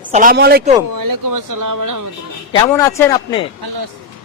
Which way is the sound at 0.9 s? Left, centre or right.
Right.